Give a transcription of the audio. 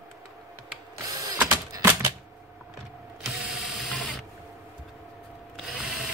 (no speech)